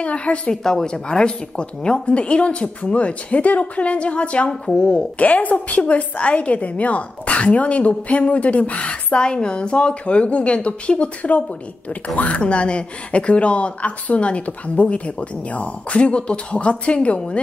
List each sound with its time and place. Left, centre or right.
0.0 s a woman's voice: left
0.5 s a woman's voice: centre; by 9.2 s left
9.2 s a woman's voice: left